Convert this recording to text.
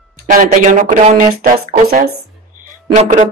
La neta, yo no creo en estas cosas. No creo.